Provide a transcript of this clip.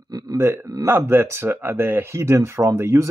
Not that they're hidden from the user.